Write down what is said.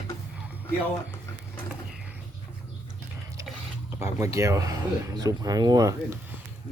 เกี่ยวอะ ผักมะแก้ว ซุปหางงัว